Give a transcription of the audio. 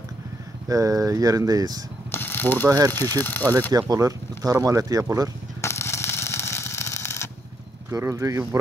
Yerindeyiz. Burada her çeşit alet yapılır, tarım aleti yapılır. Görüldüğü gibi.